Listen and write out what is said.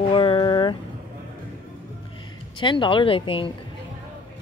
For $10, I think.